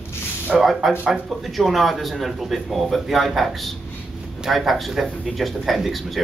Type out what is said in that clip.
Oh, I've put the Jornadas in a little bit more, but the IPACs are definitely just appendix material.